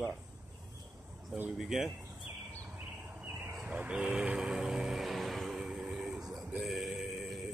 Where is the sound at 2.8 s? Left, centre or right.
Centre.